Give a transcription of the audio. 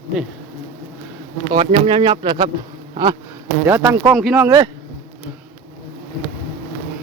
นี่ ตอดยับยับยับเลยครับอ่ะเดี๋ยวตั้งกล้องพี่น้องเลย